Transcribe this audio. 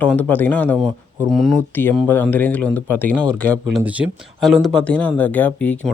வந்து பார்த்திங்கன்னா அந்த ஒரு 380 அந்த ரேஞ்சில் வந்து பார்த்திங்கன்னா ஒரு கேப் விழுந்துச்சு. அதில் வந்து பார்த்திங்கன்னா அந்த கேப் ஈக்கு.